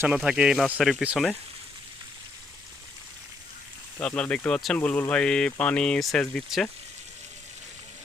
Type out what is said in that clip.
থাকে এই নার্সারির পিছনে। তো আপনারা দেখতে পাচ্ছেন বুলবুল ভাই পানি সেচ দিচ্ছে।